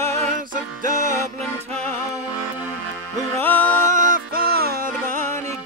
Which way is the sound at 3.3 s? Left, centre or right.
Centre.